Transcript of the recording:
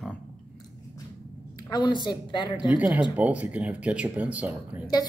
Huh? I want to say better than You can have both. You can have ketchup and sour cream. That's